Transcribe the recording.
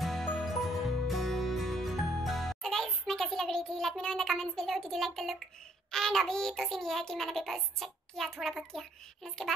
तो गाइस, मैं कैसी लग रही थी? Let me know in the comments below. Did you like the look? And अभी तो सीन ये है कि मैंने पेपर्स चेक किया, थोड़ा बहुत किया, एंड उसके बाद।